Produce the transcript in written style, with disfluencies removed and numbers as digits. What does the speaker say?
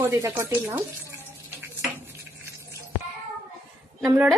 போது இதை கொட்டிடலாம். நம்மளோட